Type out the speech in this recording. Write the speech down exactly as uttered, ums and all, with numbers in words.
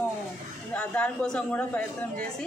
దానికోసం కూడా ప్రయత్నం చేసి.